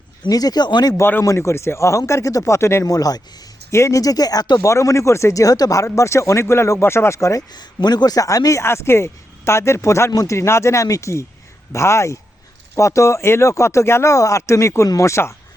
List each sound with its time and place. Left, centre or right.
0.3 s speech: left
0.9 s speech: left
2.8 s speech: left
3.7 s speech: left
4.6 s speech: left
7.5 s speech: left
10.1 s speech: left
10.3 s speech: left